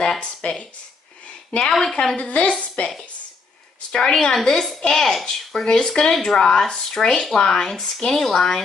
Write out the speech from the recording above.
That space. Now we come to this space. Starting on this edge, we're just going to draw a straight line, skinny line.